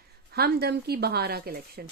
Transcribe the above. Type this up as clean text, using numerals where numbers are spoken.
हमदम की बहारा कलेक्शन।